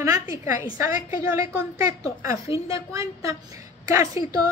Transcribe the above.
Fanática. Y sabes que yo le contesto, a fin de cuentas, casi todo.